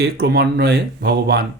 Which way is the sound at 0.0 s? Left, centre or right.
Right.